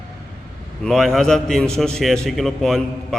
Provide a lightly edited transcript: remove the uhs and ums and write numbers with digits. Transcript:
9386 kilo point.